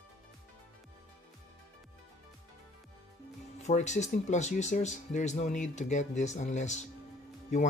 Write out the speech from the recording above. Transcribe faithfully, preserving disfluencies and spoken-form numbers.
For existing Plus users, there is no need to get this unless you want.